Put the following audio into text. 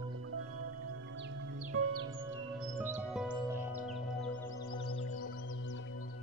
(no speech)